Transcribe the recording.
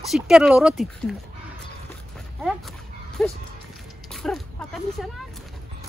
Sikir loro didu. Ayo. Terus. Paten di sana.